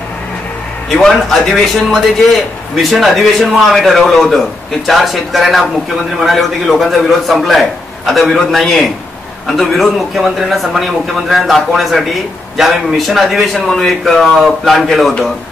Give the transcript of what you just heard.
Even अधिवेशनमध्ये जे mission अधिवेशन म्हणून आम्ही ठरवलं होतं की चार शेतकऱ्यांना मुख्यमंत्री म्हणाले होते की लोकांचा विरोध संपलाय, आता विरोध नाहीये. आणि तो विरोध मुख्यमंत्र्यांना, सन्माननीय मुख्यमंत्र्यांना दाखवण्यासाठी जे आम्ही मिशन अधिवेशन म्हणून एक प्लॅन केलं होतं.